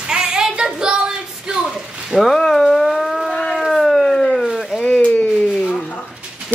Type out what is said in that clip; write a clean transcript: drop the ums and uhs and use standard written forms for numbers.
And it's a glowing scooter. Oh, hey.